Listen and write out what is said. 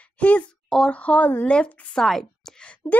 his or her left side.